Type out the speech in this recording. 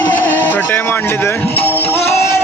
चटई मांडली तर.